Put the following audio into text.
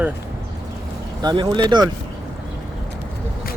Dami huli, Dol.